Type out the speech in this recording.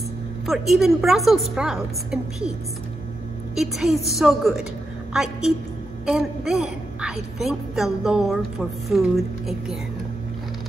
for even Brussels sprouts and peas. It tastes so good. I eat and then I thank the Lord for food again.